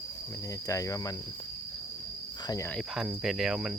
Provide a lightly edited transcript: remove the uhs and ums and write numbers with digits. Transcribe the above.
ไม่แน่ใจว่ามันขยายพันธุ์ไปแล้วมัน